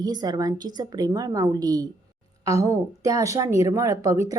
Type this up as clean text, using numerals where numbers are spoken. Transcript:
ही सर्वांचीच प्रेमळ माऊली. अहो, त्या अशा निर्मळ पवित्र.